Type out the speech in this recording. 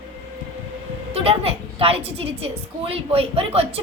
തുടർന്ന് കളിച്ചു ചിരിച്ച് സ്കൂളിൽ പോയി ഒരു കൊച്ചു.